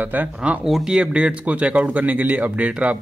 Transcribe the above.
जाता है। हाँ, OTA updates को चेकआउट करने के लिए अपडेटर।